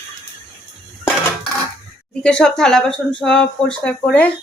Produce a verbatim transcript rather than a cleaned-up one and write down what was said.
এদিকে সব থালা বাসন সব পরিষ্কার করে।